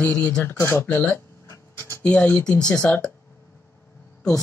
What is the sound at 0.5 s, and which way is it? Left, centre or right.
Speech, left.